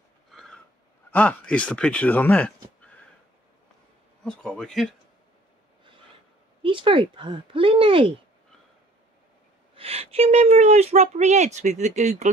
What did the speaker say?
Ah, it's the picture that's on there. That's quite wicked. He's very purple, isn't he? Do you remember those rubbery heads with the googly